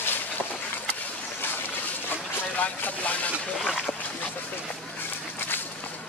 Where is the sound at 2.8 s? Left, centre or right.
Left.